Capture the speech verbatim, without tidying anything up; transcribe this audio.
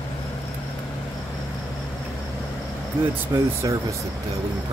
Good smooth surface that uh, we can.